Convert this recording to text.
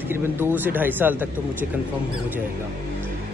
तकरीबन 2 से 2.5 साल तक तो मुझे कंफर्म हो जाएगा।